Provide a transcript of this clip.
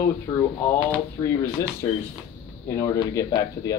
Through all three resistors in order to get back to the